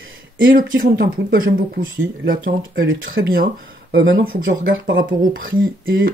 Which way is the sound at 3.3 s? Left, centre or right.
Right.